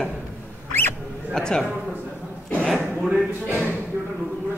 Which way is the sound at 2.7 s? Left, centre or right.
Right.